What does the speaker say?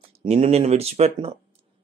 నిన్ను నేను విడిచిపెట్టను.